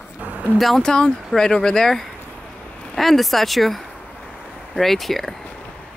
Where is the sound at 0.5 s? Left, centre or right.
Centre.